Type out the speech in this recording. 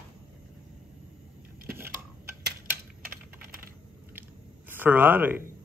Ferrari.